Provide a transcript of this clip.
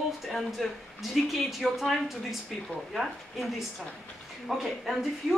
And dedicate your time to these people, yeah, in this time. Okay, and if you